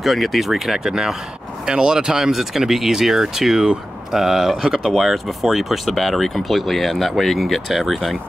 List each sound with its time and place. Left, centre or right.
0.0 s speech: centre